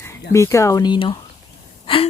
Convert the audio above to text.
บีก็เอานี้เนาะ